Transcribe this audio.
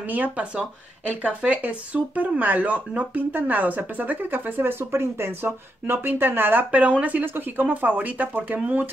Mía pasó, el café es súper malo, no pinta nada, o sea, a pesar de que el café se ve súper intenso, no pinta nada, pero aún así lo escogí como favorita porque muchas